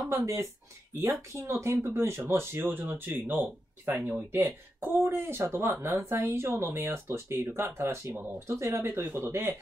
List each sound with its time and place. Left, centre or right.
0.2 s a woman's voice: right